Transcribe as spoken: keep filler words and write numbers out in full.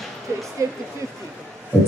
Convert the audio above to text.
Okay, step to fifty.